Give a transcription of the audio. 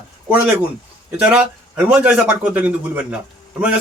করে দেখুন। এছাড়া হনুমান চালিসা পাঠ করতে কিন্তু ভুলবেন না। হনুমান।